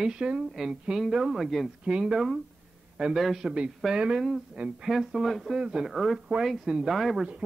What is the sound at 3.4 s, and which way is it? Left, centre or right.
Speech, right.